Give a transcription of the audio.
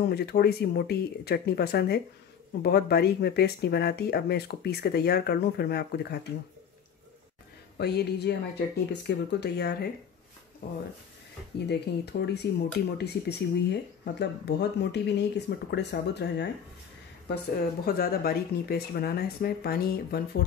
मुझे थोड़ी सी मोटी चटनी पसंद है, बहुत बारीक मैं पेस्ट नहीं बनाती। अब मैं इसको पीस के तैयार कर लूँ, फिर मैं आपको दिखाती हूँ। और ये लीजिए, हमारी चटनी पीस के बिल्कुल तैयार है। और ये देखें, ये थोड़ी सी मोटी मोटी सी पिसी हुई है, मतलब बहुत मोटी भी नहीं कि इसमें टुकड़े साबुत रह जाएं, बस बहुत ज़्यादा बारीक नहीं पेस्ट बनाना है। इसमें पानी 1/4।